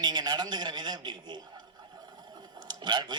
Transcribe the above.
நீங்க நடந்துக்கிற விதம் எப்படி இருக்கு?